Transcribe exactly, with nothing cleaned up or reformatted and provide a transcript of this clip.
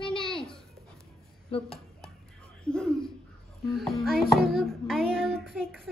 Finish. Look. I should look. I look like.